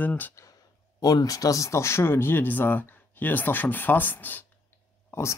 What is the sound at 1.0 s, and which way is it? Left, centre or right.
Speech, left.